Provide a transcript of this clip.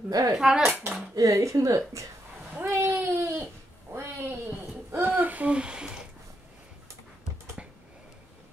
Can I look? Yeah, you can look. Wee, wee.